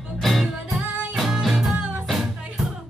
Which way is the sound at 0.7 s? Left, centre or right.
Right.